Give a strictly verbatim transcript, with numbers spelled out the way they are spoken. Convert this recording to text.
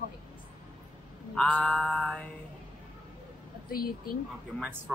I What do you think? Okay, my strong.